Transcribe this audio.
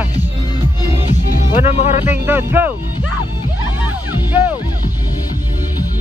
Una makarating doon. Go! Go!